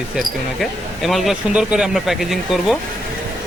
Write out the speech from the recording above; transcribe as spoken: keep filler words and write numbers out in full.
দিচ্ছি আর কি ওনাকে। এই মালগুলো সুন্দর করে আমরা প্যাকেজিং করব।